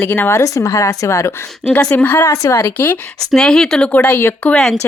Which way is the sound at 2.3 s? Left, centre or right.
Left.